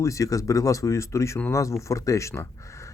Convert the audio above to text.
Вулиці, яка зберегла свою історичну назву Фортечна.